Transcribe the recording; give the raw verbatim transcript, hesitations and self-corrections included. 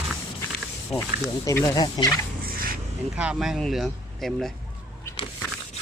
โอ้เหลืองเต็มเลยฮะเห็นไหม เห็นคราบไหมเหลืองๆเต็มเลย